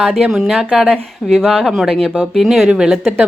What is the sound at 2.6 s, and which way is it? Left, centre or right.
Speech, centre.